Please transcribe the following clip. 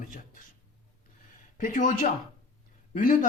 Peki hocam, ünü.